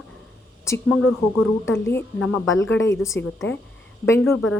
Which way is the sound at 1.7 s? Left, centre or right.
Centre.